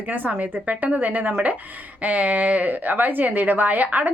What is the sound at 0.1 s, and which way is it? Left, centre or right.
Speech, right.